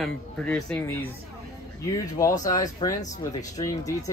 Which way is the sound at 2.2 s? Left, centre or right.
Centre.